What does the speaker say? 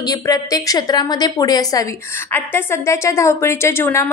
प्रत्येक क्षेत्रामध्ये पुढे असावी. आत्ता सध्याच्या धावपळीच्या जीवनामध्ये.